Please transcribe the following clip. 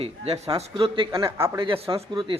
જે સાંસ્કૃતિક અને આપણી જે સંસ્કૃતિ.